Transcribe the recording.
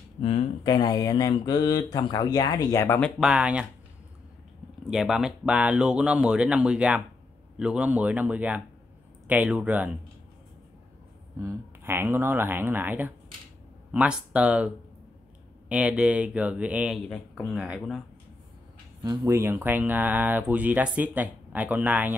Cây này anh em cứ tham khảo giá đi, dài 3m3 nha. Dài 3m3, lô của nó 10 đến 50 gram. Lô của nó 10 đến 50 gram. Cây lu rền. Hãng của nó là hãng nãy đó, Master EDGE gì đây, công nghệ của nó. Nguyên nhận khoan Fuji Daxit đây, Icon 9 nha.